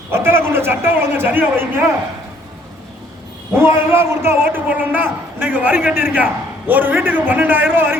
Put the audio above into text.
வத்தலக்குண்டு சட்டம் ஒழுங்கு சரியா வைங்க. 3000 ரூபாய் கொடுத்தா ஓட்டு போடணும்னா இன்னைக்கு வரி கட்டியிருக்கேன். ஒரு வீட்டுக்கு 12,000 ரூபாய் வரி.